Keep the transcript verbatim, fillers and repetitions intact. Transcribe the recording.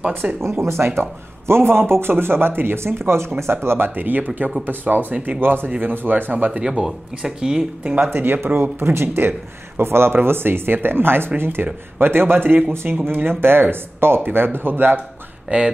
Pode ser? Vamos começar então. Vamos falar um pouco sobre sua bateria. Eu sempre gosto de começar pela bateria, porque é o que o pessoal sempre gosta de ver no celular, se é uma bateria boa. Isso aqui tem bateria pro, pro dia inteiro. Vou falar pra vocês, tem até mais pro dia inteiro. Vai ter uma bateria com cinco mil miliampères, top, vai rodar é,